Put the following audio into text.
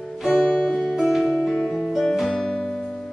(no speech)